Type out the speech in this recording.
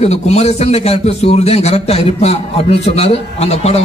இந்த குமரேசன் கேரக்டர் சூரியன் கரெக்டா இருப்பேன் அப்படின்னு சொன்னாரு. அந்த படம்.